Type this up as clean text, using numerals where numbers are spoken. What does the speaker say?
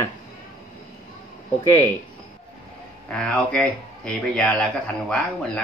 Ok. Ok, thì bây giờ là cái thành quả của mình là.